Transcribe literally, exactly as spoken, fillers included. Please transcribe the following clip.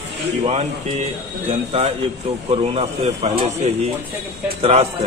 सिवान के जनता एक तो कोरोना से पहले से ही त्रास्त है।